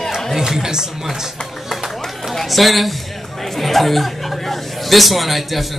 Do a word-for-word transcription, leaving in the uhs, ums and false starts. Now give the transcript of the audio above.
Thank you guys so much. So, I'm gonna play this one. I definitely.